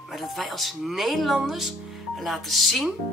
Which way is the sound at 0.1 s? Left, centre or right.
Centre.